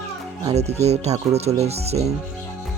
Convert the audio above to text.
আর এদিকে ঠাকুরও চলে এসছে।